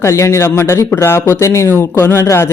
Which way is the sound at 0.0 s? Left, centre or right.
Left.